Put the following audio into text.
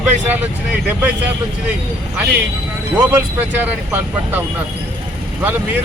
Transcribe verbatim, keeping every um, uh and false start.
డెబ్బై సార్లు వచ్చినాయి, డెబ్బై సార్లు వచ్చినాయి అని గోబెల్స్ ప్రచారానికి పాల్పడతా ఉన్నారు. ఇవాళ మీరు.